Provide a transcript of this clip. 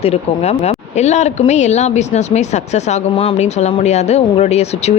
இருக்குங்க. எல்லாருக்குமே எல்லா பிஸ்னஸுமே சக்ஸஸ் ஆகுமா அப்படின்னு சொல்ல முடியாது. உங்களுடைய.